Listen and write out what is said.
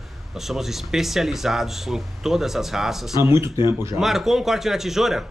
Nós somos especializados em todas as raças. Há muito tempo já. Marcou um corte na tesoura?